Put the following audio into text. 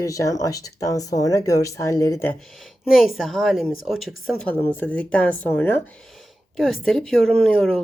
Açtıktan sonra görselleri de neyse halimiz o çıksın falımızı dedikten sonra gösterip yorumluyor.